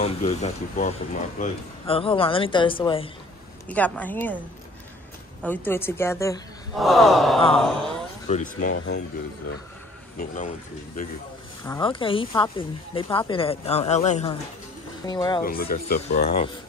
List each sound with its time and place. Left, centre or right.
0.0 s speech: centre
3.6 s gasp: centre
5.4 s speech: centre
6.7 s gasp: centre
8.3 s speech: left
8.7 s speech: left
10.1 s speech: left
11.6 s speech: centre
15.4 s speech: left